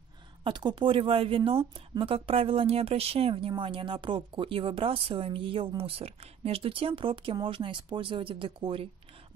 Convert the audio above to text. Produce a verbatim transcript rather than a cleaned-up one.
Откупоривая вино, мы, как правило, не обращаем внимания на пробку и выбрасываем ее в мусор. Между тем пробки можно использовать в декоре.